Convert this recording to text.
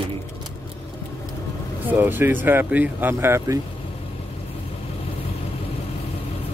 So she's happy, I'm happy.